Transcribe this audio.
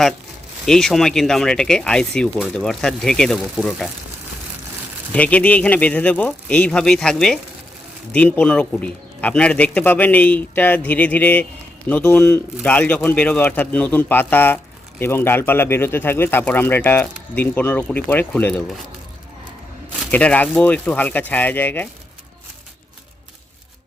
অর্থাৎ এই সময় কিন্তু আমরা এটাকে আইসিইউ করে দেবো, অর্থাৎ ঢেকে দেবো পুরোটা। ঢেকে দিয়ে এখানে বেঁধে দেবো। এইভাবেই থাকবে দিন 15-20। আপনারা দেখতে পাবেন এইটা ধীরে ধীরে নতুন ডাল যখন বেরোবে, অর্থাৎ নতুন পাতা এবং ডালপালা বেরোতে থাকবে, তারপর আমরা এটা দিন 15-20 পরে খুলে দেবো। এটা রাখবো একটু হালকা ছায়া জায়গায়।